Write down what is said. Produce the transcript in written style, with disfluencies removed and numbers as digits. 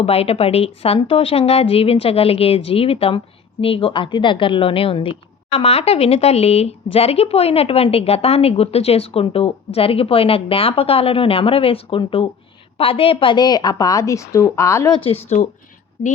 బయటపడి సంతోషంగా జీవించగలిగే జీవితం నీకు అతి దగ్గరలోనే ఉంది. ఆ మాట విను తల్లి. జరిగిపోయినటువంటి గతాన్ని గుర్తు చేసుకుంటూ, జరిగిపోయిన జ్ఞాపకాలను నెమరవేసుకుంటూ, పదే పదే బాధిస్తూ, ఆలోచిస్తూ నీ